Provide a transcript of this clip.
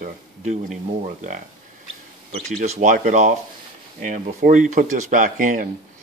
to do any more of that. But you just wipe it off, and before you put this back in,